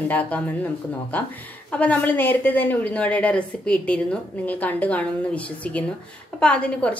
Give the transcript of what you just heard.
ഉണ്ടാക്കാമെന്ന് നമുക്ക് നോക്കാം. അപ്പോൾ നമ്മൾ നേരത്തെ തന്നെ ഉഴുന്നുവടയുടെ റെസിപ്പി ഇട്ടിരുന്നു, നിങ്ങൾ കണ്ടു കാണുമെന്ന് വിശ്വസിക്കുന്നു. അപ്പോൾ അതിന് കുറച്ച്